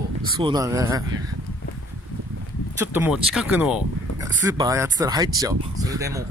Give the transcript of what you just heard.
そうだね。ちょっともう近くのスーパーやってたら入っちゃう。それでもう。